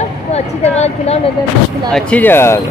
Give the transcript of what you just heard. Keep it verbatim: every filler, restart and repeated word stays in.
तो अच्छी जगह खिलाओ, नहीं तो मत खिलाना। अच्छी जगह।